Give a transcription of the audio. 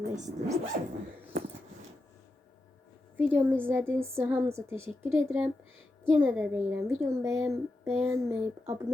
İstəyirsinizsə. Videomu izlədiyiniz üçün hamınıza təşəkkür edirəm. Yenə də deyirəm, videomu bəyənməyib abunə.